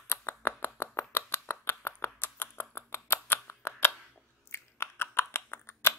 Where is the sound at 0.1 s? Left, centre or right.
Left.